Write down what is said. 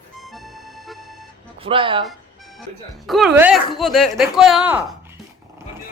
구라야. 그걸 왜 그거 내 거야.